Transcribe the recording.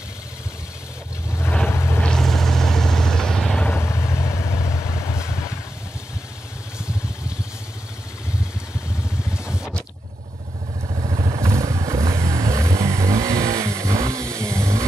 (no speech)